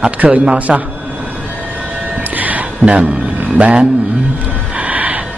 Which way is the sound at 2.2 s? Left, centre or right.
Right.